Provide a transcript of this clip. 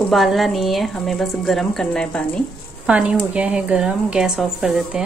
उबालना नहीं है हमें, बस गर्म करना है पानी। पानी हो गया है गर्म, गैस ऑफ कर देते हैं।